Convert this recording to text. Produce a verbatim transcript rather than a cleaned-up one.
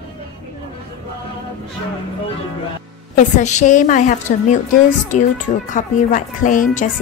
It's a shame I have to mute this due to copyright claim, just